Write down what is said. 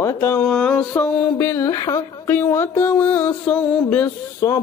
وتواصوا بالحق وتواصوا بالصبر.